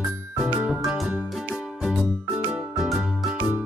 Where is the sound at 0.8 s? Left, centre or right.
Centre.